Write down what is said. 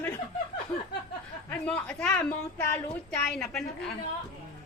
ไอ้มองถ้ามองตารู้ใจนะเป็น เนาะ